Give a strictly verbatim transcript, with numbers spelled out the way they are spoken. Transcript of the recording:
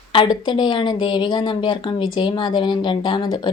അടുത്തിടെയാണ് ദേവിക നമ്പ്യാർക്കും വിജയ് മാധവനും രണ്ടാമത്.